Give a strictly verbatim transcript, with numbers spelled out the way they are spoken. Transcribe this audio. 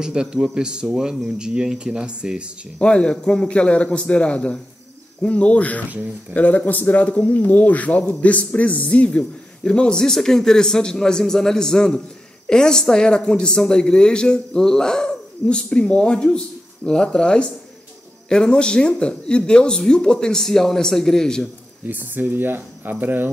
Da tua pessoa no dia em que nasceste. Olha como que ela era considerada. Com nojo. Nojenta. Ela era considerada como um nojo, algo desprezível. Irmãos, isso é que é interessante de nós irmos analisando. Esta era a condição da igreja lá nos primórdios, lá atrás, era nojenta. E Deus viu potencial nessa igreja. Isso seria Abraão.